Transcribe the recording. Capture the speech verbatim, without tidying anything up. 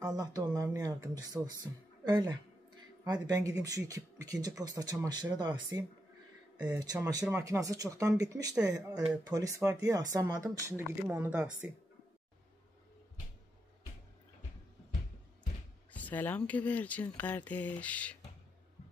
Allah da onların yardımcısı olsun. Öyle. Hadi ben gideyim şu iki, ikinci posta çamaşırı da asayım. Ee, çamaşır makinesi çoktan bitmiş de e, polis var diye asamadım. Şimdi gideyim onu da asayım. Selam güvercin kardeş.